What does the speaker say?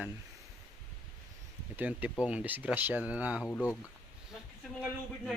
Ito yung tipong disgrasya na nahulog. Sa mga lubid na.